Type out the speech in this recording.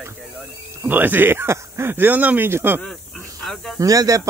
Pues sí. ¿Sí o no, Mincho? Ni el de.